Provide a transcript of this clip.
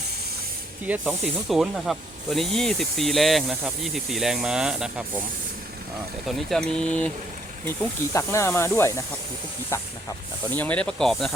TS 2400นะครับ ตัวนี้ 24 แรงนะครับ 24 แรงม้านะครับผม แต่ตัวนี้จะมีปุ้งกีตักหน้ามาด้วยนะครับมีปุ้งกีตักนะครับแต่ตอนนี้ยังไม่ได้ประกอบนะครับ